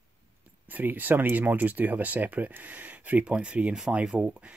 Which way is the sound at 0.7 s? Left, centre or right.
Right.